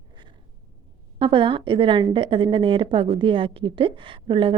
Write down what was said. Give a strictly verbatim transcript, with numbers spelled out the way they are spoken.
അപ്പോൾ ദാ ഇത് രണ്ട് അതിന്റെ നേരെ പകുതിയാക്കിയിട്ട് ഉരുളകൾ.